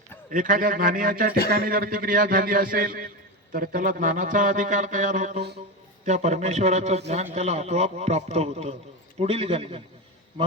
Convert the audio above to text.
एखाद्या ज्ञानियाच्या ठिकाणी जर ती क्रिया झाली असेल तर त्याला ज्ञानाचा अधिकार तयार होतो. त्या परमेश्वराचं ज्ञान त्याला आपोआप प्राप्त होतं पुढील जन्मी.